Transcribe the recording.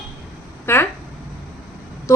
হ্যাঁ?